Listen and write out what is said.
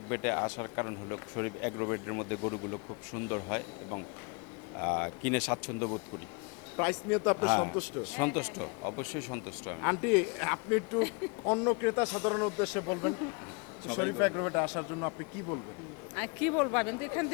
বেটে আসার কারণ হলো শরীফ অ্যাগ্রোভেটের মধ্যে গরুগুলো খুব সুন্দর হয় এবং কিনে স্বাচ্ছন্দ্য বোধ করি। প্রাইস নিয়ে তো আপনি হ্যাঁ, সন্তুষ্ট? সন্তুষ্ট, অবশ্যই সন্তুষ্ট আমি। আন্টি, আপনি একটু অন্য ক্রেতা সাধারণ উদ্দেশ্যে বলবেন, শরীফ অ্যাগ্রোভেটে আসার জন্য আপনি কি বলবেন? আর কি বলবো, আমি তো এখান।